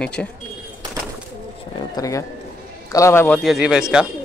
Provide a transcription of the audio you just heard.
नीचे, चलिए उतर गया। कलर भाई बहुत ही अजीब है इसका।